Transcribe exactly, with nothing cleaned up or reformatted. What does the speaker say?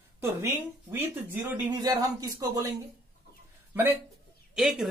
तो ring with zero divisor हम किसको बोलेंगे? माने एक।